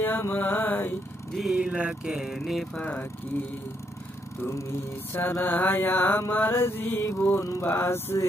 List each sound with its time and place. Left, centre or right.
0.0 s mantra: left
1.5 s mantra: centre
2.3 s a sound: centre
2.8 s speech: left
4.4 s mantra: left
7.1 s mantra: left
7.6 s mantra: left